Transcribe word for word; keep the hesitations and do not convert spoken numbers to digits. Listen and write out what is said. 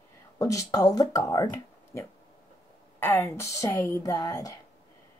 We'll just call the guard and say that.